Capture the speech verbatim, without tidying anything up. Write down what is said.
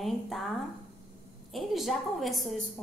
tá? Ele já conversou isso com